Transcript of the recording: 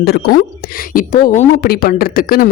வந்திருக்கும். இப்போது ஓமப்பொடி பண்ணுறதுக்கு நம்ம